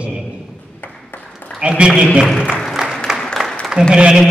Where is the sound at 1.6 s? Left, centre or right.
Right.